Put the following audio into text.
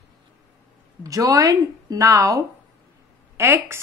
Join now X.